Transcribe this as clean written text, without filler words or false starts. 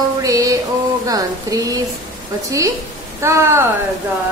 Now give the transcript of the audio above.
29, પછી.